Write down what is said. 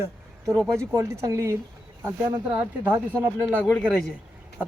तर रोपाची क्वालिटी चांगली येईल आणि त्यानंतर 8 ते 10 दिवसांना आपल्याला लागवड करायची आहे.